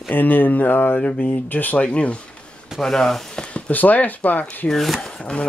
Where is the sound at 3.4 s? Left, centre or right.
Left.